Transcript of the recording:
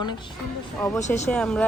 অনেক সুন্দর। অবশেষে আমরা